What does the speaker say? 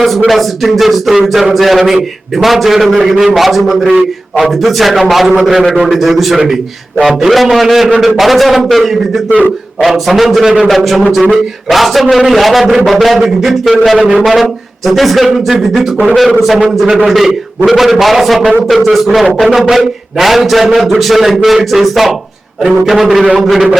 కూడా సిట్టింగ్ జడ్జితో విచారణ చేయాలని డిమాండ్ చేయడం జరిగింది. మాజీ మంత్రి, విద్యుత్ శాఖ మాజీ మంత్రి అయినటువంటి జగదీశ్వర్ రెడ్డి తీవ్రమైనటువంటి పదజాలంతో ఈ విద్యుత్ సంబంధించినటువంటి అంశం వచ్చింది. రాష్ట్రంలోని యాదాద్రి, భద్రాద్రి విద్యుత్ కేంద్రాల నిర్మాణం, ఛత్తీస్గఢ్ నుంచి విద్యుత్ కొనుగోలుకు సంబంధించినటువంటి మునుపటి భారత ప్రభుత్వం చేసుకున్న ఒప్పందంపై న్యాయ విచారణ, జ్యుడిషియల్ ఎంక్వైరీ చేయిస్తాం అని ముఖ్యమంత్రి రేవంత్ రెడ్డి.